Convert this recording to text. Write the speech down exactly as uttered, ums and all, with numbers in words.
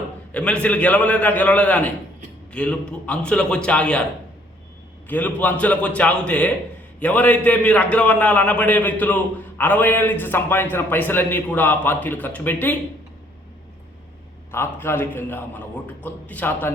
ఎమ్మెల్సీలు గెలవలేదా గెలవలేదా అని. గెలుపు అంచులకు వచ్చి ఆగారు. గెలుపు అంచులకు వచ్చి ఆగితే ఎవరైతే మీరు అగ్రవర్ణాలు అనబడే వ్యక్తులు అరవై ఏళ్ళ నుంచి సంపాదించిన పైసలన్నీ కూడా ఆ పార్టీలు ఖర్చు పెట్టి తాత్కాలికంగా మన ఓట్లు కొద్ది శాతాన్ని.